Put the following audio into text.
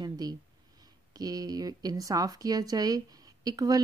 दी कि इंसाफ किया जाए। इक्वल।